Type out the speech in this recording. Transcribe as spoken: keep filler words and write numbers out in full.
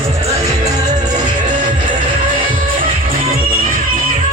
हे बघा, गर्दी खूप गर्दी. भरपूर बघण्यासाठी.